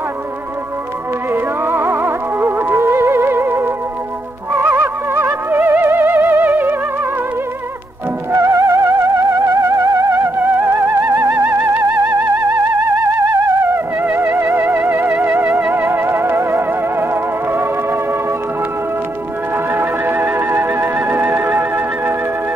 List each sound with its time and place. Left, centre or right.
1.3 s music: right
8.3 s music: right
14.1 s theremin: right
15.1 s music: right
19.5 s music: right